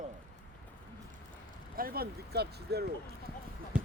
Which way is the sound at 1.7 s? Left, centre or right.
Right.